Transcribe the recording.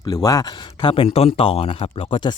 หรือว่าถ้าเป็นต้นตอนะครับ เราก็จะ